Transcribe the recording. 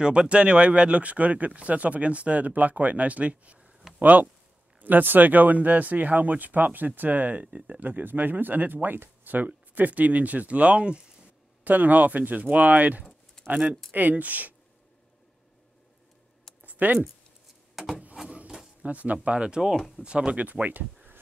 But anyway, red looks good. It sets off against the black quite nicely. Well, let's go and see how much perhaps it, look at its measurements and its weight. So 15 inches long, 10.5 inches wide, and an inch thin. That's not bad at all. Let's have a look at its weight.